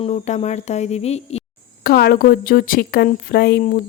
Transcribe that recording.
ಊಟ ಮಾಡ್ತಾ ಇದ್ದೀವಿ. ಕಾಳುಗೊಜ್ಜು, ಚಿಕನ್ ಫ್ರೈ, ಮುದ್ದೆ.